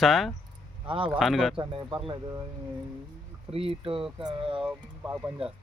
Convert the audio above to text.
ఖాన్ గారు. వాడుకోవచ్చండి, పర్లేదు. ఫ్రీ ఇటు బాగా పనిచేస్తుంది.